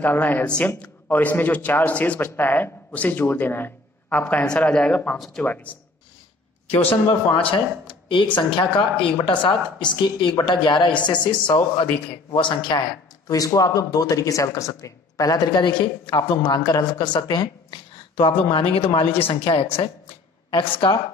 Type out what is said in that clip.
निकालना है एलसीएम और इसमें जो 4 शेष बचता है उसे जोड़ देना है, आपका आंसर आ जाएगा 544। क्वेश्चन नंबर 5 है, एक संख्या का 1/7 इसके 1/11 हिस्से से 100 अधिक है, वह संख्या है। तो इसको आप लोग दो तरीके से हल कर सकते हैं। पहला तरीका देखिए, आप लोग मानकर हल कर सकते हैं। तो आप लोग मानेंगे तो मान लीजिए संख्या x है, x का